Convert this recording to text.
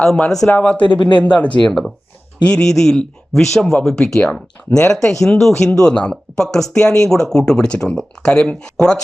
അത് മനസ്സിലാവാത്തതിന് പിന്നെ എന്താണ് ചെയ്യേണ്ടത്? ഈ രീതിയിൽ വിഷം വമിപ്പിക്കുകയാണ്. നേരത്തെ ഹിന്ദു ഹിന്ദു എന്നാണ്, ഇപ്പൊ ക്രിസ്ത്യാനിയും കൂടെ കൂട്ടുപിടിച്ചിട്ടുണ്ട്. കാര്യം കുറച്ച്.